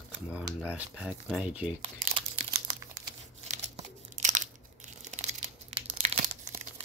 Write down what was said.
Come on, last pack magic.